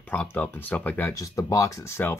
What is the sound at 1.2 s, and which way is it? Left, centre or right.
Speech, left.